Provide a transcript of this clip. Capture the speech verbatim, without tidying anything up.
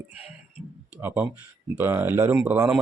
അപ്പം എല്ലാവരും പ്രധാനമായും.